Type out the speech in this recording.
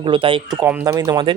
তাই একটু কম দামেই তোমাদের।